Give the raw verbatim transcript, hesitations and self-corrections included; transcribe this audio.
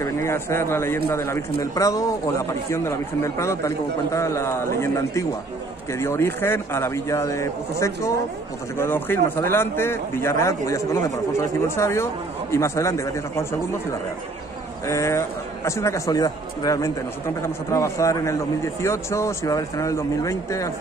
Que venía a ser la leyenda de la Virgen del Prado o la aparición de la Virgen del Prado, tal y como cuenta la leyenda antigua, que dio origen a la villa de Pozo Seco, Pozo Seco de Don Gil más adelante, Villarreal, como ya se conoce por Alfonso décimo el Sabio, y más adelante, gracias a Juan segundo, Ciudad Real. Eh, ha sido una casualidad, realmente. Nosotros empezamos a trabajar en el dos mil dieciocho, se iba a haber estrenado en el dos mil veinte, al